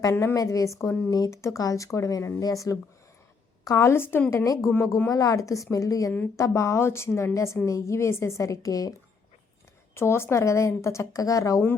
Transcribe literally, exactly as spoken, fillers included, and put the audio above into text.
పెన్నం మీద వేసుకొని నేతితో కాల్చుకోవడమేనండి. అసలు కాలుస్తుంటేనే గుమ్మగుమ్మలాడుతూ స్మెల్ ఎంత బాగా వచ్చిందండి అసలు నెయ్యి వేసేసరికి. చూస్తున్నారు కదా ఎంత చక్కగా రౌండ్.